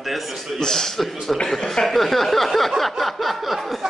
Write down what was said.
This.